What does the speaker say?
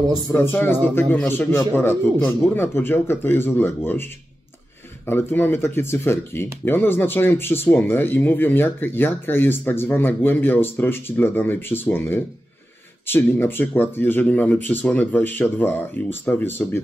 Wracając do tego naszego aparatu, to górna podziałka to jest odległość, ale tu mamy takie cyferki i one oznaczają przysłonę i mówią, jaka jest tak zwana głębia ostrości dla danej przysłony. Czyli na przykład, jeżeli mamy przysłonę 22 i ustawię sobie